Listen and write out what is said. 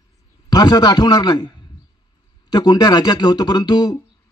फारसं आता आठवणार नाही ते कोणत्या राज्यातलं होतं, परंतु.